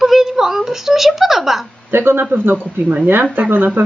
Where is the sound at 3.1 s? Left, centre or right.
Right.